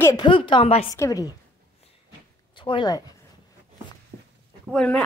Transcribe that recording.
Get pooped on by Skibidi. Toilet. Wait a minute.